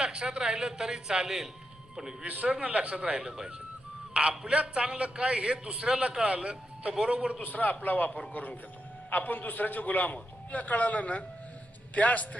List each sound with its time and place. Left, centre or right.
0.0 s speech: centre
2.2 s a man's voice: right
7.4 s a man's voice: left